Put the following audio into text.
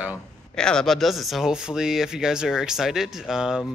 Yeah, that about does it. So hopefully if you guys are excited,